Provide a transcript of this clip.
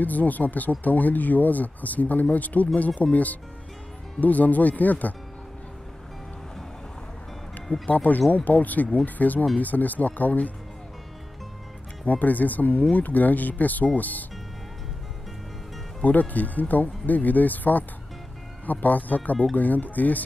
Não sou uma pessoa tão religiosa assim para lembrar de tudo, mas no começo dos anos 80, o Papa João Paulo II fez uma missa nesse local, né, com uma presença muito grande de pessoas por aqui. Então, devido a esse fato, a praça acabou ganhando esse